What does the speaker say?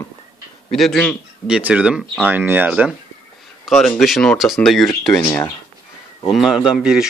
Bir de dün getirdim aynı yerden. Karın kışın ortasında yürüttü beni ya. Onlardan biri.